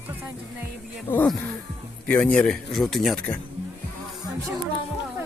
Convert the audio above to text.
Вон, піонери жовтенятка. Там ще.